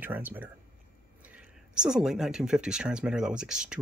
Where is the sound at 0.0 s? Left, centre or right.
Centre.